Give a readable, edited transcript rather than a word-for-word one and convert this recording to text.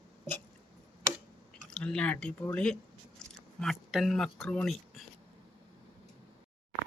നല്ല അടിപൊളി mutton macaroni.